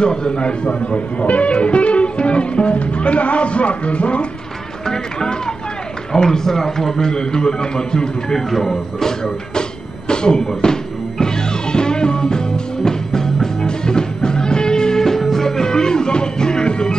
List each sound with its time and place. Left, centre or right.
0.0 s a man's voice: left
1.2 s music: left
4.8 s a man's voice: left
7.1 s a man's voice: left
8.4 s a man's voice: centre
9.6 s a sound: left
10.6 s music: left